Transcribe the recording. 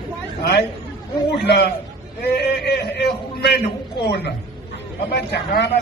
Hayi, ukudla ehulumende kukhona, amajakana.